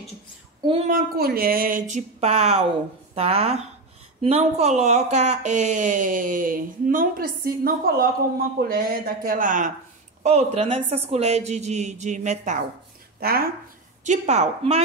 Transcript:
Uma colher de pau, tá? Não coloca, não precisa, não coloca uma colher daquela outra, né? Dessas colheres de metal, tá? De pau. Mas